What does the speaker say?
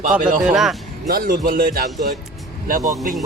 ครอบสเตอร์หน้า น็อตหลุดหมดเลยสามตัว แล้วพอกลิ้ง